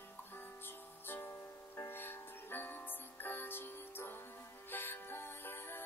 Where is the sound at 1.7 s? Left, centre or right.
Left.